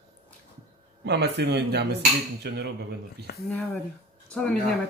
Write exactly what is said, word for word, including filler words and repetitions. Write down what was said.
Мама цілими днями сидить, нічого не робить, вино п'є. Не говори. Целыми днями.